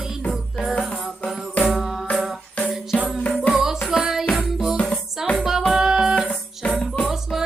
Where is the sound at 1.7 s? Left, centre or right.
Centre.